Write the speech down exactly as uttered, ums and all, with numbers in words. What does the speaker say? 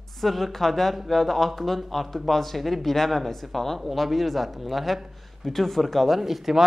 Sırrı kader veya da aklın artık bazı şeyleri bilememesi falan olabilir zaten. Bunlar hep bütün fırkaların ihtimal.